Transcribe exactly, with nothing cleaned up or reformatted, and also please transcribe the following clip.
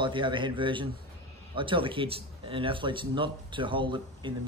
Like the overhead version. I tell the kids and athletes not to hold it in the